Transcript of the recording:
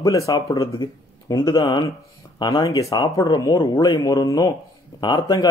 சாப்பிட்றதுக்கு உண்டுதான். ஆனால் இங்கே சாப்பிட்ற மோர் ஊளை மோருன்னும் நார்த்தங்காய்.